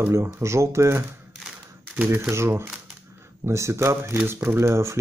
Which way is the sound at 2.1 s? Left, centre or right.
Right.